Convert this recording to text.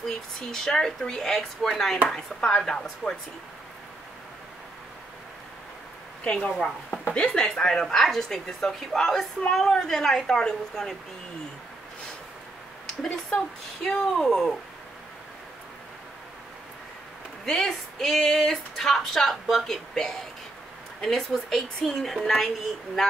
Sleeve t-shirt, 3X, $4.99, so $5 for a tee. Can't go wrong. This next item, I just think this is so cute. Oh, it's smaller than I thought it was gonna be, but it's so cute. This is Topshop bucket bag, and this was $18.99.